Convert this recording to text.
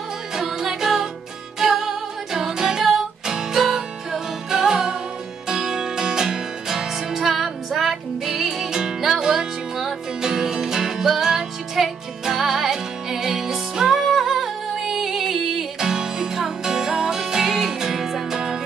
Don't let go, go, don't let go, go, go, go. Sometimes I can be not what you want from me, but you take your pride and you swallow it. We conquered all the fears. I love you.